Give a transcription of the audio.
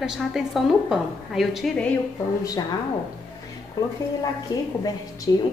Prestar atenção no pão. Aí eu tirei o pão já, ó. Coloquei ele aqui cobertinho.